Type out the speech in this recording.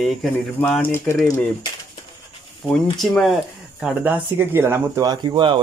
මේක නිර්මාණය කරේ මේ පුංචිම කඩදාසියක කියලා. නමුත් ඔයා කිව්වා.